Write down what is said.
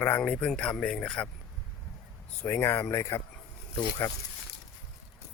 รังนี้เพิ่งทำเองนะครับ สวยงามเลยครับ ดูครับ